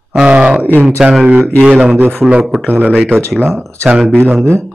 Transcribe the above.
இன் channel ஏல வந்து full அவுட்புட்டுங்கிற லைட்டை வச்சுக்கலாம். சேனல் பியில் வந்து